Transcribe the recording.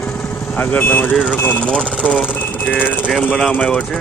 આગળ તમે જોઈ શકો, મોટો જે ડેમ બનાવવામાં આવ્યો છે.